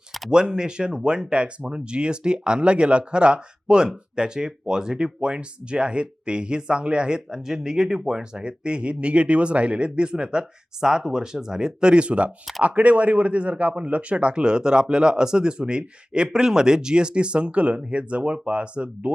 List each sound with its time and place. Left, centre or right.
0.3 s speech: right